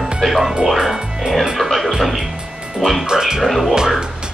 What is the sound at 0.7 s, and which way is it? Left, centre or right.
Speech, centre.